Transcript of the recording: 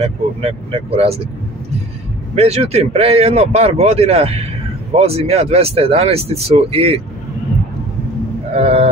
neku razliku. Međutim, pre jedno par godina vozim ja 211-icu i